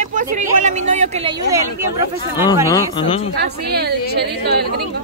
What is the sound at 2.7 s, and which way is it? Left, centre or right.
Speech, centre.